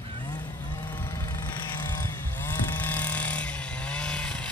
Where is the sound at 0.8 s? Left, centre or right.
Centre.